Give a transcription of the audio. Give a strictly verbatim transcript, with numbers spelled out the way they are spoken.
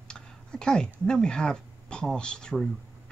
Okay, and then we have pass-through.